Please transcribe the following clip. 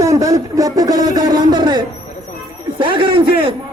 డప్పు కళాకారులందరినీ సేకరించి.